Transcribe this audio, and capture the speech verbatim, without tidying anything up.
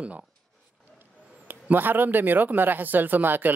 ሙሓረም ደሚሮክ መራሒ ሰልፊ ማእከል።